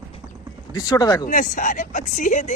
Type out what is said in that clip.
দৃশ্যটা দেখো। सारे पक्षी है।